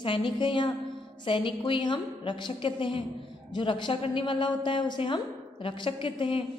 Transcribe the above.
सैनिक है यहाँ, सैनिक को ही हम रक्षक कहते हैं। जो रक्षा करने वाला होता है उसे हम रक्षक कहते हैं।